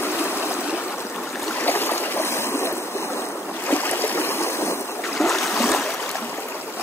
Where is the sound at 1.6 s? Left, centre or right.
Left.